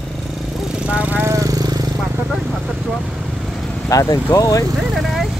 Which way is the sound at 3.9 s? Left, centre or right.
Left.